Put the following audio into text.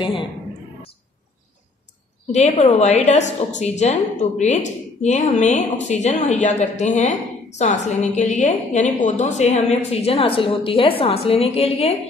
हैं। They provide us oxygen to breathe. ये हमें ऑक्सीजन मुहैया करते हैं सांस लेने के लिए, यानी पौधों से हमें ऑक्सीजन हासिल होती है सांस लेने के लिए।